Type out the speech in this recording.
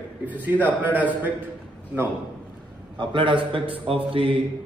If you see the applied aspect now, applied aspects of the